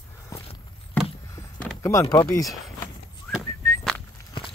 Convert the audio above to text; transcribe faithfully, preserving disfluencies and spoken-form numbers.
Come on, puppies.